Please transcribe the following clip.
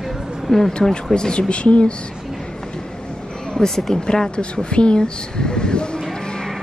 Um montão de coisas de bichinhos. Você tem pratos fofinhos.